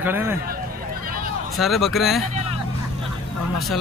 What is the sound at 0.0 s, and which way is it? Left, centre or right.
Speech, centre.